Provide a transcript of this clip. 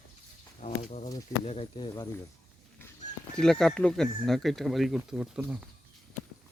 আমার তারা টিলে কাইতে বাড়ি গেছে। টিলা কাটলো কেন? না কেটে বাড়ি করতে পারতো না?